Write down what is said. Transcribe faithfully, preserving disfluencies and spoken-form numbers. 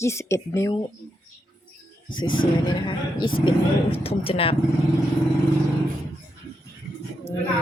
ยี่สิบเอ็ด นิ้ว สวยๆเลยนะคะ ยี่สิบเอ็ด นิ้วทมจนับ